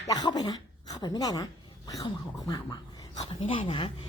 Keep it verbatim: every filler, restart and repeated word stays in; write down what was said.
อย่าเข้าไปนะ เข้าไปไม่ได้นะ เข้ามาออกมาออกมา เข้าไปไม่ได้นะ